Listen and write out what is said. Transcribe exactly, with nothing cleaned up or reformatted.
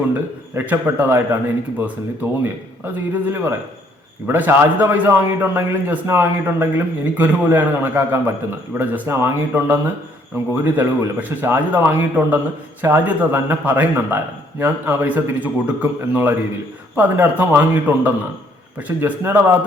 കൊണ്ട് രക്ഷപ്പെട്ടതായിട്ടാണ് എനിക്ക് പേഴ്സണലി തോന്നിയത്. അത് സീരിയസ്ലി പറയാം. ഇവിടെ ഷാജിദ പൈസ വാങ്ങിയിട്ടുണ്ടെങ്കിലും ജസ്ന വാങ്ങിയിട്ടുണ്ടെങ്കിലും എനിക്കൊരുപോലെയാണ് കണക്കാക്കാൻ പറ്റുന്നത്. ഇവിടെ ജസ്ന വാങ്ങിയിട്ടുണ്ടെന്ന് നമുക്ക് ഒരു തെളിവുമില്ല. പക്ഷെ ഷാജിദ വാങ്ങിയിട്ടുണ്ടെന്ന് ഷാജിദ തന്നെ പറയുന്നുണ്ടായിരുന്നു, ഞാൻ ആ പൈസ തിരിച്ചു കൊടുക്കും എന്നുള്ള രീതിയിൽ. അപ്പോൾ അതിന്റെ അർത്ഥം വാങ്ങിയിട്ടുണ്ടെന്നാണ്. പക്ഷെ ജസ്നയുടെ ഭാഗത്ത്.